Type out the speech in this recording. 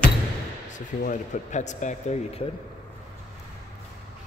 So if you wanted to put pets back there, you could.